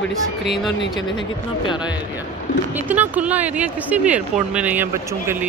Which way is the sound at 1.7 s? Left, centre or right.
Centre.